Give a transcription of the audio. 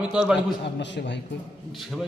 আমি তো আর বাড়ি বসে আপনার সে ভাই কই? সে ভাই।